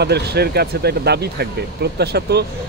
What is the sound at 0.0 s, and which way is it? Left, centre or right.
Speech, right.